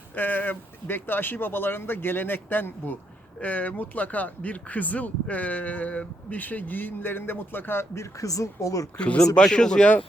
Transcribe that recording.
Bektaşi babalarında gelenekten bu. Mutlaka bir kızıl bir şey giyimlerinde mutlaka bir kızıl olur. Kırmızı bir şey olur. Kızılbaşız ya.